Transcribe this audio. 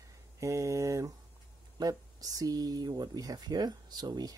And let's see what we have here. So we